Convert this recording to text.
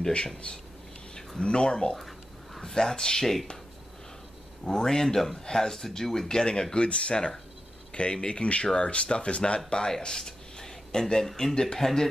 Conditions. Normal, that's shape. Random has to do with getting a good center, okay, making sure our stuff is not biased. And then independent.